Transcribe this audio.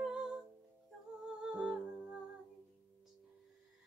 Of your light.